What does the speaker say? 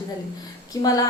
झाली की मला.